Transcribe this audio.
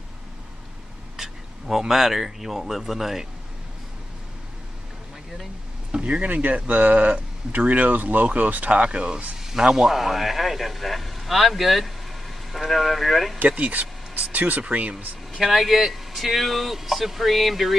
Won't matter. You won't live the night. What am I getting? You're going to get the Doritos Locos Tacos, and I want one. Hi, how are you doing today? I'm good. Let me know whenever you're ready. Get the two Supremes. Can I get two Supreme Doritos?